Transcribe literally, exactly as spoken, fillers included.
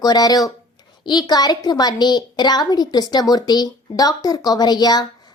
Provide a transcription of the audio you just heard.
కోరారు. ఈ కార్యక్రమాన్ని రామిడి కృష్ణమూర్తి, డాక్టర్ కొమరయ్య.